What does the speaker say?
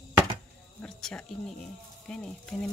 Ngerjain iki. Bene.